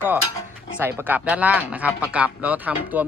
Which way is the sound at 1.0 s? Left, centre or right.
Right.